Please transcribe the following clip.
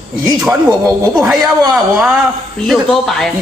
遗传我不还要啊，我啊。你有多白啊？